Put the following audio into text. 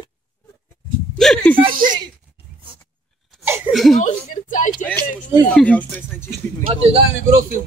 Matej! No už grcajte. Ja už prestanem tiež. Matej, daj mi prosím.